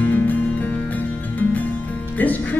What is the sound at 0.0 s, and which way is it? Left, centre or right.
Music, left.